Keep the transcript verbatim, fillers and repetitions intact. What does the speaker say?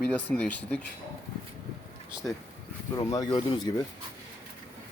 Bilyasını değiştirdik. İşte durumlar gördüğünüz gibi.